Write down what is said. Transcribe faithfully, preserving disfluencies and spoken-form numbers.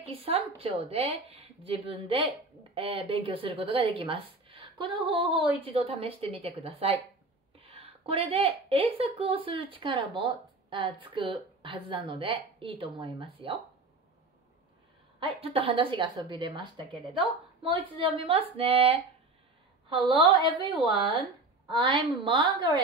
山頂で自分で、えー、勉強することができます。この方法を一度試してみてください。これで英作をする力もつくはずなので、いいと思いますよ。はい、ちょっと話がそびれましたけれど、もう一度読みますね。Hello everyone, I'm Margaret.